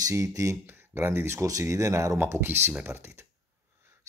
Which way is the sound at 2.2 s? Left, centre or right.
Right.